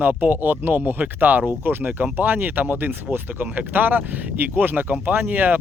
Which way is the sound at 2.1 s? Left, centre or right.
Right.